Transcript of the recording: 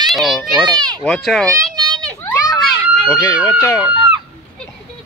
Oh, watch out. My name is Dylan. Okay, watch out.